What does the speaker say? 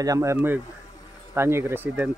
Jam emig Tani resident.